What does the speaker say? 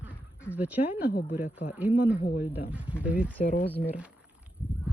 Звичайного буряка і мангольда. Дивіться розмір.